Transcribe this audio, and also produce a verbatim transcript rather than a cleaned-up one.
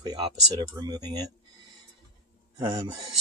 Opposite of removing it. Um,